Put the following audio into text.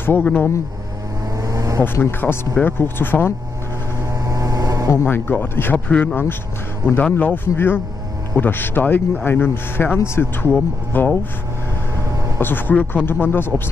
Vorgenommen, auf einen krassen Berg hochzufahren. Oh mein Gott, ich habe Höhenangst. Und dann laufen wir oder steigen einen Fernsehturm rauf. Also früher konnte man das, ob es